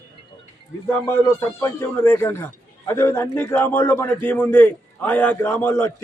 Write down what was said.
నిజామాబాద్లో సర్పంచ్ ఉన్నారు ఏకంగా. అదేవిధంగా అన్ని గ్రామాల్లో మన టీం ఉంది. ఆయా గ్రామాల్లో.